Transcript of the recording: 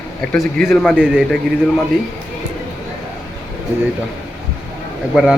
একটা হচ্ছে গ্রিজেল মাদি, এই যে এটা গ্রিজেল মাদি, এই যে এটা একবার।